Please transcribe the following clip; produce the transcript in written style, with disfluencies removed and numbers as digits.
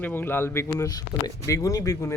এবং লাল বেগুনের, মানে বেগুনি বেগুনের।